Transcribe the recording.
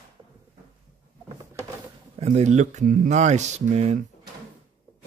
And they look nice, man.